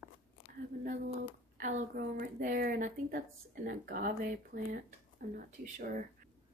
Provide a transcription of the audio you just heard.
I have another little aloe growing right there, and I think that's an agave plant. I'm not too sure.